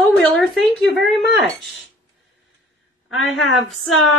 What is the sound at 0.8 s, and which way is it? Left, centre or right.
Speech, centre.